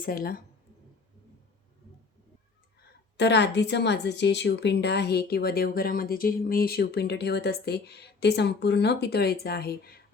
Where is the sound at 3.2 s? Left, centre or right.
Left.